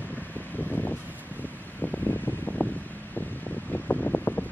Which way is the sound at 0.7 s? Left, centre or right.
Left.